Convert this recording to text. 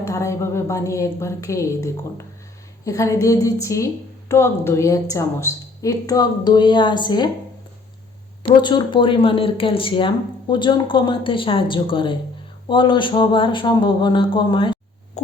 তারা এভাবে বানিয়ে একবার খেয়ে দেখুন। এখানে দিয়ে দিচ্ছি টক দই 1 চামচ। এই টক দইয়ে আছে প্রচুর পরিমাণের ক্যালসিয়াম, ওজন কমাতে সাহায্য করে, অলস হবার সম্ভাবনা কমায়।